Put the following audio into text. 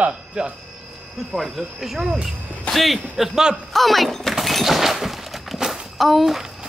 Yeah. Whose party is this? It's yours. See, it's my. Oh my. Oh.